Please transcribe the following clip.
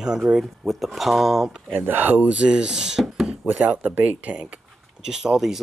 With the pump and the hoses, without the bait tank. Just all these.